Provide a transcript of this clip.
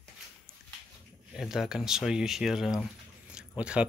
And I can show you here what happened.